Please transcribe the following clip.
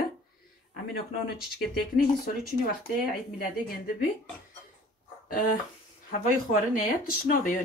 Em ê nokna çiçikê têkinê hîn solî çûnî wextê Eid Mîladê gendibî. Hevayê xwarinê ye tişt nabe.